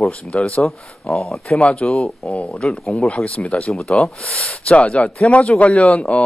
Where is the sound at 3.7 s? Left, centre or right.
Centre.